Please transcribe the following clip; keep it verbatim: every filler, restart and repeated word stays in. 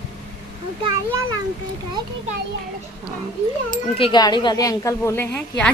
गाड़ी वाला अंकल गए थे, गाड़ी वाले। हाँ, उनके गाड़ी वाले अंकल बोले हैं कि आज।